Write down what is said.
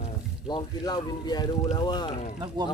ลองกินเหล้ากินเบียร์ดูแล้วว่า น่ากลัว